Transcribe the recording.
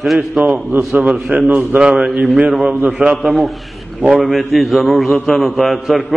Христо за съвършено здраве и мир в душата му. Молиме Ти за нуждата на тая църква.